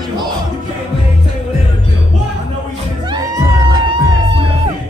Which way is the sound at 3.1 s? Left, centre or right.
Centre.